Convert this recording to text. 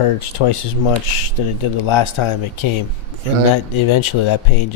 Hurts twice as much than it did the last time it came. And that eventually that pain.